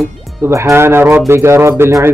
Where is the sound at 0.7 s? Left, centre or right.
Right.